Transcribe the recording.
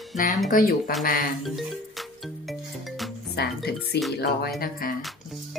น้ำก็อยู่ประมาณ 300-400 นะคะ